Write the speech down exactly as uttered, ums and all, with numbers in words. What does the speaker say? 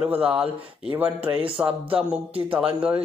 வருவதால் இவற்றை சப்த முக்தி தலங்கள்.